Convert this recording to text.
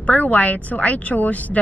White. So I chose the